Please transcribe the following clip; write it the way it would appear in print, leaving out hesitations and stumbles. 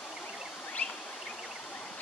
(no speech)